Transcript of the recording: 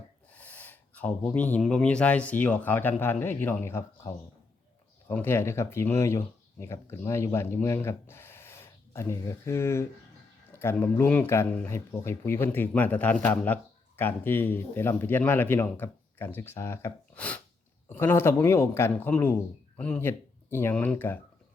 เขาบ่มีหินบ่มีทรายสีออกขาวจันทร์พานเด้อพี่น้องนี่ครับเขา ของแท้เด้อครับฝีมืออยู่นี่ครับขึ้นมาอยู่บ้านอยู่เมืองครับ อันนี้ก็คือ การบำรุงการให้พวกให้ปุ๋ยเพิ่นถือมาตรฐานตามหลักการที่ไปร่ำไปเรียนมาแล้วพี่น้องครับการศึกษาครับ คนเราถ้าบ่มีองค์การความรู้มันเฮ็ดอีหยังมันก็